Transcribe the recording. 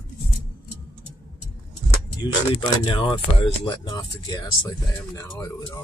Usually by now, if I was letting off the gas like I am now, it would